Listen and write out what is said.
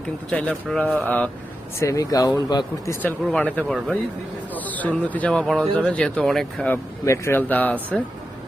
কিন্তু চাইলে আপনারা সেমি গাউন বা কুর্তি স্টাইল করে বানাতে পারবেন, সুন্নতি জামা বানানো যাবে, যেহেতু অনেক ম্যাটেরিয়াল দেওয়া আছে।